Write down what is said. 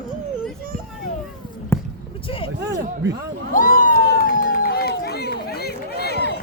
그렇지.